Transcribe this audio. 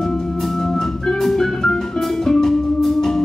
(no speech)